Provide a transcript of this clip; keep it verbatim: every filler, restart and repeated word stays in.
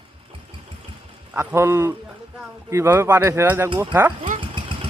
এখন কিভাবে পারে সেটা দেখবো। হ্যাঁ।